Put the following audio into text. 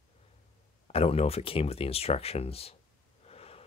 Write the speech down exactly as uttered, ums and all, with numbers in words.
I don't know if it came with the instructions.